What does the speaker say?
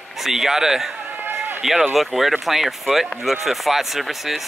So you got to look where to plant your foot. You look for the flat surfaces.